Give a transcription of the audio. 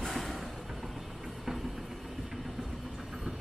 (no speech)